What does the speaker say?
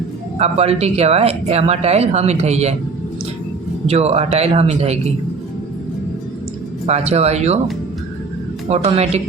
આ પલટી કહેવાય, એમાં ટાઇલ હમી થઈ જાય. જો, આ ટાઇલ હમી થઈ ગઈ. પાછળ આવી જુઓ, ઓટોમેટિક.